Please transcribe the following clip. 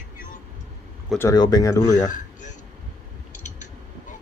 Gue cari obengnya dulu ya.